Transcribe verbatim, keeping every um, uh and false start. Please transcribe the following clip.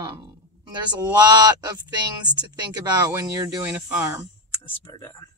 Um, there's a lot of things to think about when you're doing a farm. Es verdad.